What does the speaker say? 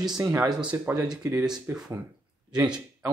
De R$ 100 você pode adquirir esse perfume. Gente, é um